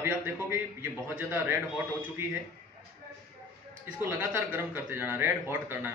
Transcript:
अभी आप देखोगे ये बहुत ज़्यादा रेड हॉट हो चुकी है। इसको लगातार गर्म करते जाना, रेड हॉट करना है।